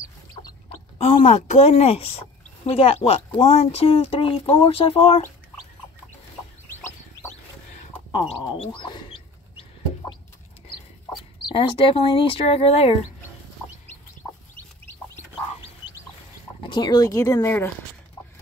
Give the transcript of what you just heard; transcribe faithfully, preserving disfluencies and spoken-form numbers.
Oh my goodness. We got what? One, two, three, four so far? Oh. That's definitely an Easter egger there. I can't really get in there to